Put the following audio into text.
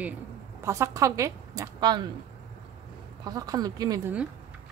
바삭하게? 약간 바삭한 느낌이 드는?